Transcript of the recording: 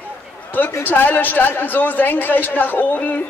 Brückenteile standen so senkrecht nach oben.